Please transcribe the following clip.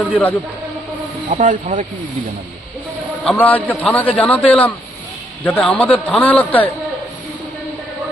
ব্যানার্জির রাজত্ব। আপনারা আজ থানাতে কি দিলেন আজকে? আমরা আজকে থানাকে জানাতে এলাম যাতে আমাদের থানা এলাকায়।